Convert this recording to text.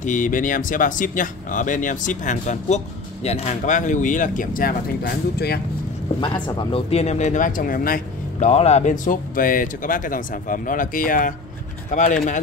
Thì bên em sẽ bao ship nhá. Đó, bên em ship hàng toàn quốc. Nhận hàng các bác lưu ý là kiểm tra và thanh toán giúp cho em. Mã sản phẩm đầu tiên em lên cho bác trong ngày hôm nay đó là bên shop về cho các bác cái dòng sản phẩm đó là cái các bác lên mã.